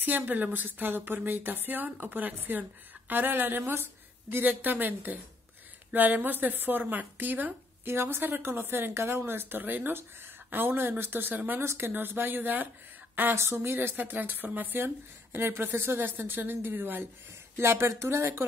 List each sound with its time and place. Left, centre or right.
0.0 s speech: right
11.6 s speech: right